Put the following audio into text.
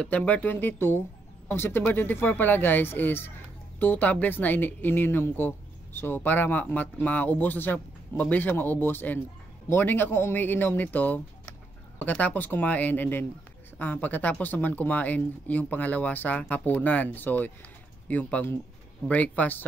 September 22, ang September 24 pala guys is 2 tablets na ininom ko. So para maubos na siya, mabilis siya maubos, and morning akong umiinom nito pagkatapos kumain, and then pagkatapos naman kumain yung pangalawa sa hapunan. So yung pang breakfast.